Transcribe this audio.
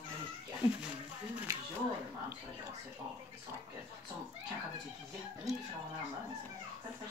Mycket. Hur gör man för att göra sig av med saker som kanske har betytt jättemycket för någon annan? Men som själv kanske.